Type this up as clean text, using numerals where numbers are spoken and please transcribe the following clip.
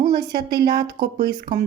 Телятко писком.